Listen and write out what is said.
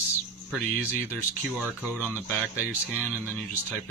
Pretty easy. There's QR code on the back that you scan, and then you just type